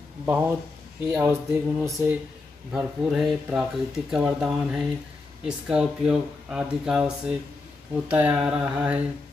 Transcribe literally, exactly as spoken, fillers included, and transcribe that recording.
बहुत ही औषधीय गुणों से भरपूर है, प्राकृतिक का वरदान है। इसका उपयोग आदिकाल से होता आ रहा है।